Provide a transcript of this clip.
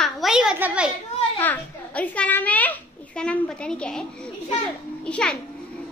वही मतलब वही। हाँ, और इसका नाम है, इसका नाम पता नहीं क्या है, ईशान।